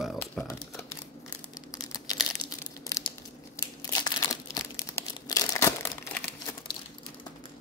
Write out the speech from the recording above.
Styles pack.